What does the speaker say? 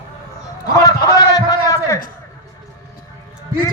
আমার দাদারা এখানে আছে।